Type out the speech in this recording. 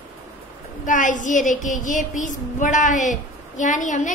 Guys ये देखिए, ये पीस बड़ा है, यानी हमने।